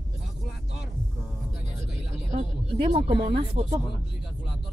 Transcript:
Kalkulator. Katanya suka hilang itu. Dia mau ke Monas foto. Beli kalkulator.